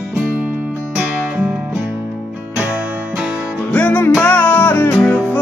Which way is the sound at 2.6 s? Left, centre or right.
Centre.